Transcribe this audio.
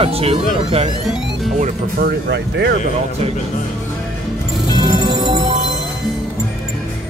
Two. Okay. I would have preferred it right there, but I'll take it. Nice.